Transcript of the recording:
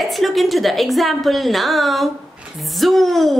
Let's look into the example now. Zoo.